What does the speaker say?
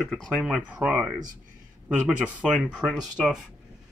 To claim my prize. There's a bunch of fine print stuff.